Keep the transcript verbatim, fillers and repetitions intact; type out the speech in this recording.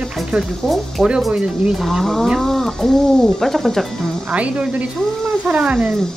밝혀주고 어려 보이는 이미지를 주거든요. 아, 오, 반짝반짝. 음, 아이돌들이 정말 사랑하는.